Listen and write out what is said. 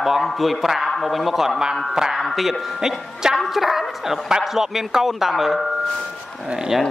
បងជួយប្រាប់មកវិញមក គ្រាន់បាន5ទៀត នេះចាំច្រើនបែបធ្លាប់មានកូនតាមមើលអញ្ចឹង។